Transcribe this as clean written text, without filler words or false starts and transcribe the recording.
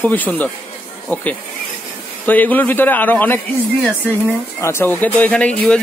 খুবই সুন্দর। ওকে, তো এগুলোর ভিতরে আরো অনেক USB আছে এখানে। আচ্ছা, ওকে, তো এখানে।